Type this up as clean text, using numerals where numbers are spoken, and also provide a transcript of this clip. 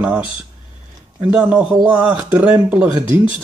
As. En dan nog een laagdrempelige dienst.